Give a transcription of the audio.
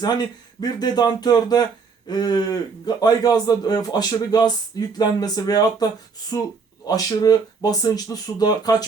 Hani bir dedantörde aygazda aşırı gaz yüklenmesi veyahut da su aşırı basınçlı suda kaç.